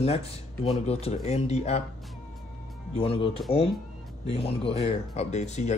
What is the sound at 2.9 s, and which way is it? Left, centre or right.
Speech, centre.